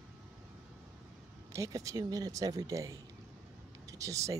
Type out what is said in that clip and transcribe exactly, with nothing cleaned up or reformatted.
Take a few minutes every day to just say